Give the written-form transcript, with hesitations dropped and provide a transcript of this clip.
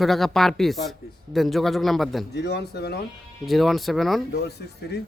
টাকা per piece. Per piece. দেন যোগাযোগ number দেন। 0171 0171 663।